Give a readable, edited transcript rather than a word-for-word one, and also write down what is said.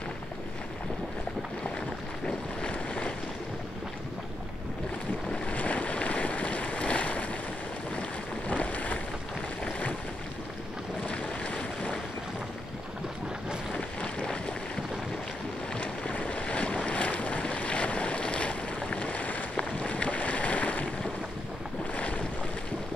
(no speech)